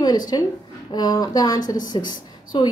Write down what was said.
Minus 10, the answer is 6. So